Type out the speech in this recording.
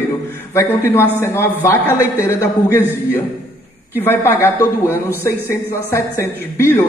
Vai continuar sendo a vaca leiteira da burguesia, que vai pagar todo ano 600 a 700 bilhões.